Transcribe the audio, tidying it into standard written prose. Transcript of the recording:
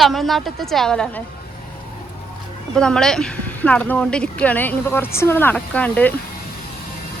തമിഴ്നാട്ടിലത്തെ ചേവലാണ്. അപ്പോൾ നമ്മൾ നടന്നുകൊണ്ടിരിക്കുകയാണ്. ഇനിയിപ്പോൾ കുറച്ചും കൂടെ നടക്കാണ്ട്.